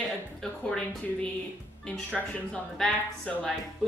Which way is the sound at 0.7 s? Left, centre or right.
Centre.